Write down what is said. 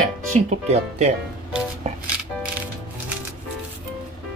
芯取ってやって。